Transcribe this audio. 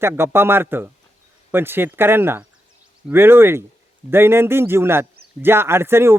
गप्पा मारतं, पण शेतकऱ्यांना वेळोवेळी दैनंदिन जीवनात ज्या अडचणी.